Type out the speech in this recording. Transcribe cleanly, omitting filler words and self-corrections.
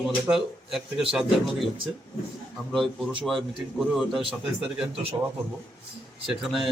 মেলাটা 1 থেকে 7 জানুয়ারি হচ্ছে। আমরা ওই পৌরসভায় মিটিং করে ওইটা 27 তারিখে একটা সভা করব। সেখানে।